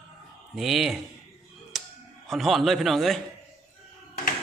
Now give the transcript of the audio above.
ນີ້ ຮ້ອນໆເລີຍພີ່ນ້ອງເອີຍ.